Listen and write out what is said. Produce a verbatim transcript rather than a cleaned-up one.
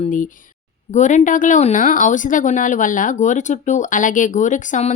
గోరింటాకులో ఉన్న ఔషధ గుణాల వల్ల గోరు చుట్టూ అలాగే గోరుకు సంబంధించిన.